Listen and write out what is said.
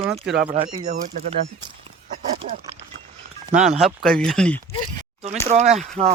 નથી કર્યો, આપણે હટી જવું એટલે કદાચ. ના ના, હપકાવી નહીં. તો મિત્રો, હવે.